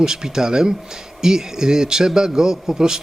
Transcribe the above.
Szpitalem i trzeba go po prostu.